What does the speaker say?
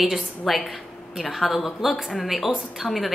They just like, you know, how the look looks, and then they also tell me that